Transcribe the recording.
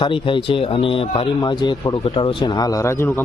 સારી થાય છે અને ભારીમાં આજે થોડો ઘટાડો છે અને હાલ હરાજીનું કામ.